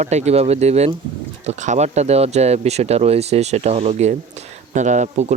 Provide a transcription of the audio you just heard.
খাবারটা কীভাবে দেবেন? তো খাবারটা দেওয়ার যে বিষয়টা রয়েছে সেটা হলো গিয়ে আপনারা পুকুর।